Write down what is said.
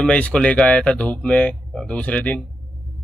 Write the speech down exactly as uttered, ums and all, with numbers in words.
मैं इसको लेकर आया था धूप में दूसरे दिन।